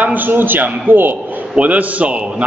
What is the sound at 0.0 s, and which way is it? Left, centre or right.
A man's voice, right.